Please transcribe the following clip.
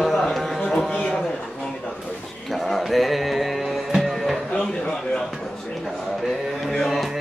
카레. 카레.